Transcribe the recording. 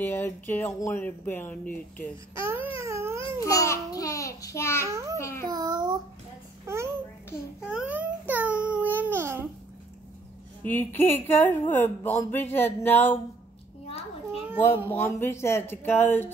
I didn't want to be on YouTube. I want to go swimming. You can't go swim. Mommy said no. What Mommy said to go.